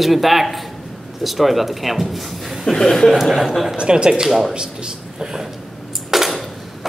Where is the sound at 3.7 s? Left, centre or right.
Right.